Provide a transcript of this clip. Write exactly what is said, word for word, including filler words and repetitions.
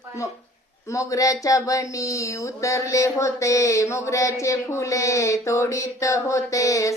मो- मोगऱ्याच्या बनी उतरले होते, मोगऱ्याचे फुले तोडीत होते.